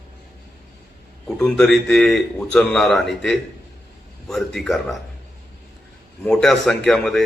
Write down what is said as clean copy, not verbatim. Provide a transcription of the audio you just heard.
कुठून तरी ते उचलणार आणि ते भरती करणार मोठ्या संख्यामध्ये.